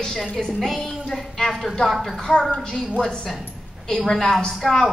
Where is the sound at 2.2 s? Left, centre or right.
Centre.